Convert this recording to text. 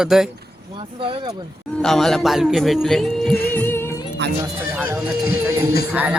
होतोय. आम्हाला पालखी भेटले. आम्ही मस्त झाडावर चिंच घेतली खायला.